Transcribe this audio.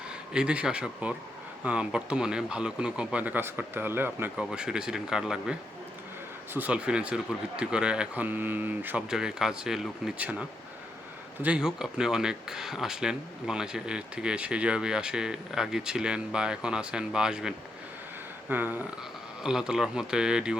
এই দেশে আসার পর বর্তমানে ভালো কোনো কোম্পানিতে কাজ করতে হলে আপনাকে অবশ্যই রেসিডেন্ট কার্ড লাগবে। সোশ্যাল ফিন্যান্সের উপর ভিত্তি করে এখন সব জায়গায় কাজে লোক নিচ্ছে না। তো যাই হোক, আপনি অনেক আসলেন বাংলাদেশে থেকে, সে যেভাবে আসে আগে ছিলেন বা এখন আসেন বা আসবেন, আল্লাহ তাআলার রহমতে।